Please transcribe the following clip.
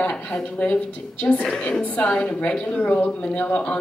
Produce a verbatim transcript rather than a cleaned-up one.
That had lived just inside a regular old Manila.